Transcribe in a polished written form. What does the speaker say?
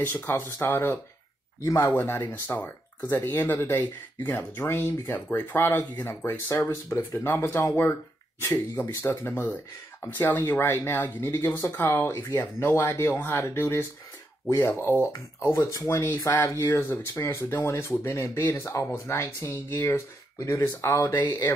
Initial cost to start up, you might well not even start. Because at the end of the day, you can have a dream, you can have a great product, you can have great service, but if the numbers don't work, you're going to be stuck in the mud. I'm telling you right now, you need to give us a call. If you have no idea on how to do this, we have over 25 years of experience with doing this. We've been in business almost 19 years. We do this all day, every